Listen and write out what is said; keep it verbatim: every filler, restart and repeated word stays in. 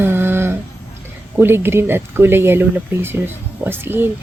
Uh, kulay green at kulay yellow na po yung sinusuot ko. As in,